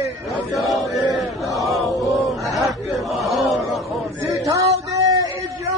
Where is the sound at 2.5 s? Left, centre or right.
Centre.